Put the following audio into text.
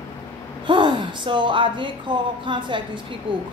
So I did contact these people.